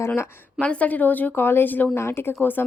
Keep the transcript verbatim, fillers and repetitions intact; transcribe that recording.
అరుణ. మరుసటి రోజు కాలేజీలో నాటిక కోసం.